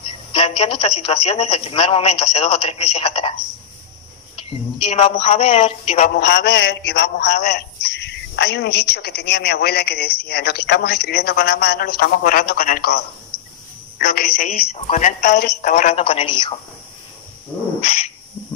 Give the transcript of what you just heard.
Planteando esta situación desde el primer momento, hace 2 o 3 meses atrás. Y vamos a ver, y vamos a ver, y vamos a ver. Hay un dicho que tenía mi abuela que decía: lo que estamos escribiendo con la mano lo estamos borrando con el codo. Lo que se hizo con el padre se está borrando con el hijo.